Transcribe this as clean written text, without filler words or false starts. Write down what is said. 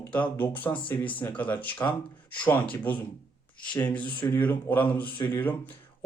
90 seviyesine kadar çıkan şu anki bozum şeyimizi söylüyorum, oranımızı söylüyorum.